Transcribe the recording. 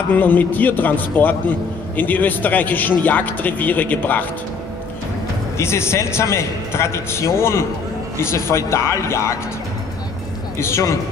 Und mit Tiertransporten in die österreichischen Jagdreviere gebracht. Diese seltsame Tradition, diese Feudaljagd, ist schon